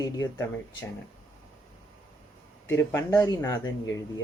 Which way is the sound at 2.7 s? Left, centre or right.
Centre.